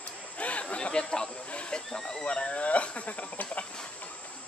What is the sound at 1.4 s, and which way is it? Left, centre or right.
Speech, left.